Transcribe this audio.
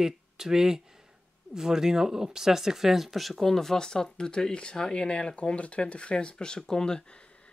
T2 voordien op 60 frames per seconde vast had, doet de XH1 eigenlijk 120 frames per seconde.